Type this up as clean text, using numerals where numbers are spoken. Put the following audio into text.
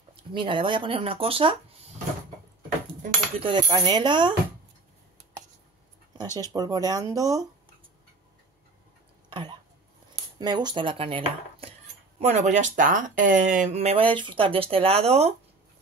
Mira, le voy a poner una cosa. Un poquito de canela. Así espolvoreando. ¡Hala! Me gusta la canela. Bueno, pues ya está. Me voy a disfrutar de este helado.